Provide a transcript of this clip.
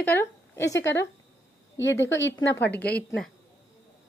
करो, ऐसे करो, ये देखो इतना फट गया, इतना।